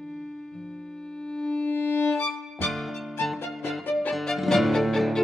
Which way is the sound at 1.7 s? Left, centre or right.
Left.